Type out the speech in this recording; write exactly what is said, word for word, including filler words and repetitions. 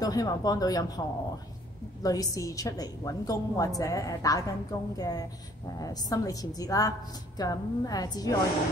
都希望幫到任何女士出嚟揾工或者誒打緊工嘅誒心理調節啦。咁誒至於我。